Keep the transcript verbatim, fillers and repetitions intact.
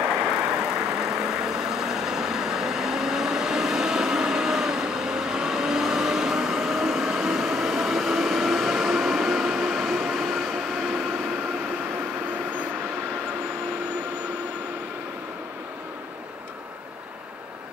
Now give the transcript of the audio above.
(no speech)